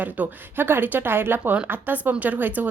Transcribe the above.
विचारतो, ह्या गाडीच्या टायरला पण आत्ताच पंक्चर व्हायचं होतं.